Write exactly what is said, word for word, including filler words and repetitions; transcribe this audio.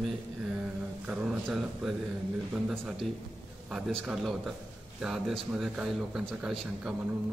मी अ, करोनाच्या प्र- निर्बंधासाठी आदेश काढला होता. त्या आदेशमध्ये काही लोकांच्या काही शंका म्हणून.